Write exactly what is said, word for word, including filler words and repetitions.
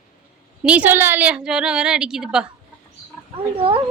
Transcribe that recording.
நீ சொல்லு ஆலியா, ஜுரம் வேற அடிக்குதுப்பா.